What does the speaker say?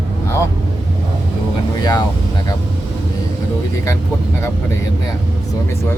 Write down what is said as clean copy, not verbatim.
เอา ดูกันดูยาวนะครับนี่มาดูวิธีการขุดนะครับก็ได้เห็นเนี่ยสวยไม่สวย